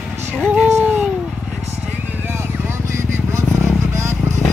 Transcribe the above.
Check this out. Extended it out. Normally it'd be 1 foot over the back with a